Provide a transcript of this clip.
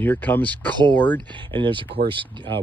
Here comes Cord, and there's, of course,